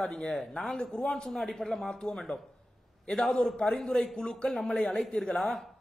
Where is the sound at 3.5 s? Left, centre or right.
Centre.